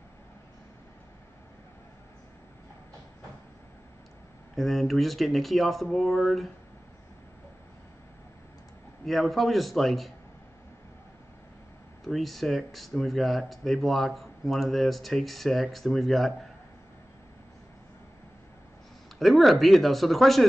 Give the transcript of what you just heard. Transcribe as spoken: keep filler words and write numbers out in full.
And then do we just get Nikki off the board? Yeah, we probably just like three, six. Then we've got, they block one of this, take six. Then we've got, I think we're gonna beat it though. So the question is,